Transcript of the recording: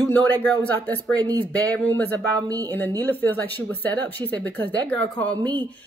You know that girl was out there spreading these bad rumors about me, and Anila feels like she was set up. She said, because that girl called me